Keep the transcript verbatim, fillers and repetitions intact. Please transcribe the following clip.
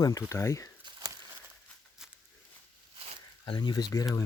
Byłem tutaj, ale nie wyzbierałem.